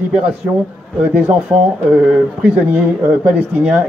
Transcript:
Libération des enfants prisonniers palestiniens.